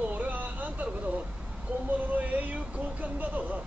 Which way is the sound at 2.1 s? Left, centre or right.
Right.